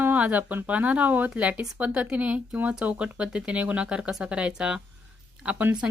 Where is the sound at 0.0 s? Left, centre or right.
Centre.